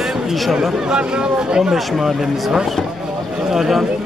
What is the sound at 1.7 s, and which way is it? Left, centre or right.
Speech, centre.